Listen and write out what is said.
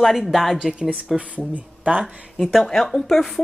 Polaridade aqui nesse perfume, tá? Então é um perfume.